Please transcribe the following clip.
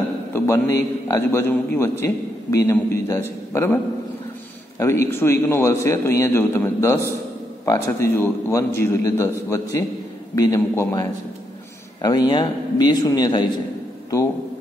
તો બંને એક આજુબાજુ મૂકી વચ્ચે બેને મૂકી દીધા છે, બરાબર. હવે 101નો વર્ગ છે, તો અહીંયા જુઓ તમે 10, પાછળથી જુઓ 1 0 એટલે 10, વચ્ચે બેને મૂકવામાં આવ્યા છે. હવે અહીંયા બે શૂન્ય થાય છે તો.